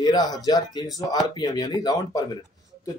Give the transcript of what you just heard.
13,300 RPM यानी round पर minute. तो।